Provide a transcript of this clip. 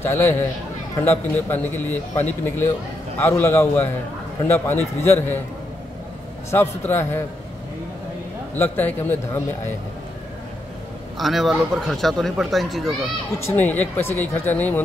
शौचालय है, ठंडा पानी पीने के लिए RO लगा हुआ है, ठंडा पानी फ्रीजर है, साफ सुथरा है। लगता है कि हमने धाम में आए हैं। आने वालों पर खर्चा तो नहीं पड़ता इन चीज़ों का? कुछ नहीं, एक पैसे का ही खर्चा नहीं।